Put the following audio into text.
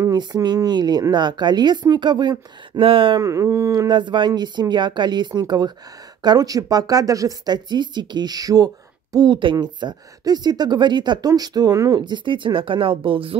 Не сменили на Колесниковы, на название «Семья Колесниковых». Короче, пока даже в статистике еще путаница. То есть это говорит о том, что, ну, действительно, канал был взломан.